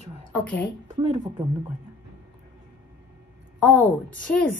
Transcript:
좋아해요. 오케이. Tomato밖에 없는 거 아니야? Oh, cheese.